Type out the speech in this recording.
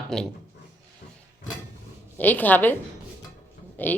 নেই, এই খাবে এই।